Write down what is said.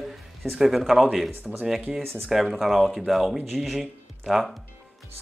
Se inscrever no canal deles. Então você vem aqui, se inscreve no canal aqui da Umidigi, tá?